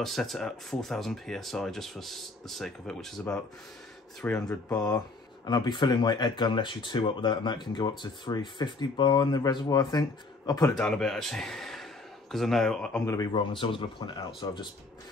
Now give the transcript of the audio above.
I set it at 4,000 PSI just for the sake of it, which is about 300 bar. And I'll be filling my Edgun Leshiy 2 up with that, and that can go up to 350 bar in the reservoir, I think. I'll put it down a bit actually, because I know I'm going to be wrong and someone's going to point it out, so I've just